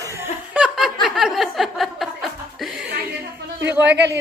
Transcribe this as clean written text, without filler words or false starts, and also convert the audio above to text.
Vi rykker lige.